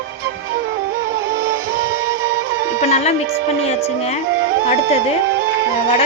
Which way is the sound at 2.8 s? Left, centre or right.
Left.